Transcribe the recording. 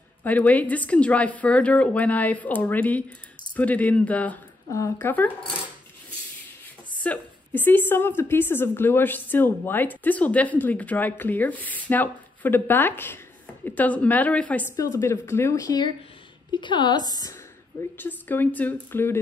By the way, this can dry further when I've already put it in the cover. So you see some of the pieces of glue are still white. This will definitely dry clear. Now for the back, it doesn't matter if I spilled a bit of glue here because we're just going to glue this.